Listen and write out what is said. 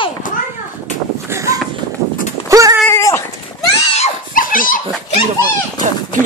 Give me the ball.